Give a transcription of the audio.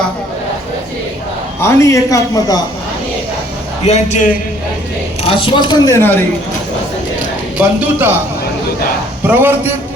आणि एकात्मता यांचे आश्वासन देणारी बंधुता प्रवर्तित.